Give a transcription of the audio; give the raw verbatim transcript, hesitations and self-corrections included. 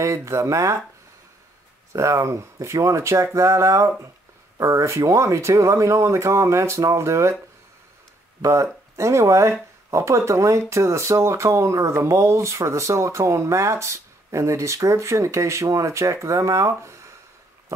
Made the mat. Um, if you want to check that out, or if you want me to, let me know in the comments and I'll do it. But anyway, I'll put the link to the silicone, or the molds for the silicone mats, in the description in case you want to check them out.